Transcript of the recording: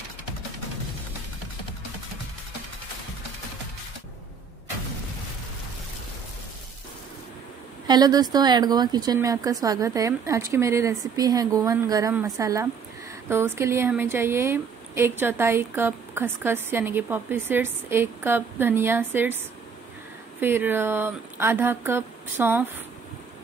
Hello दोस्तों, add Goa kitchen में आपका स्वागत है। आज की मेरी रेसिपी है गोवन गरम मसाला। तो उसके लिए हमें चाहिए 1/4 कप खसखस यानी कि Poppy seeds, 1 cup धनिया सीड्स, फिर आधा कप सौंफ।